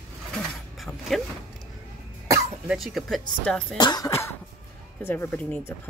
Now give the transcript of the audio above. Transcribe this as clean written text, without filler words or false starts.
Pumpkin that you could put stuff in, because everybody needs a pumpkin.